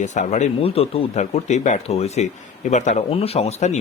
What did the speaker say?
সার্ভারের মূল তথ্য উদ্ধার করতে ব্যর্থ হয়েছে। এবার তারা অন্য সংস্থা।